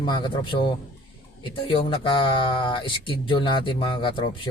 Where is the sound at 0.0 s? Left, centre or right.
Centre.